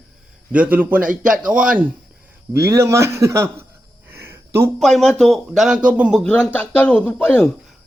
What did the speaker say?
Dia terlupa nak ikat kawan. Bila malam tupai masuk dalam kebun bergerantakan tu tupai tu.